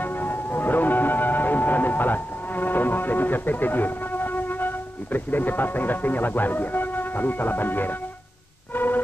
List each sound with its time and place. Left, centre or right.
0.0 s music: left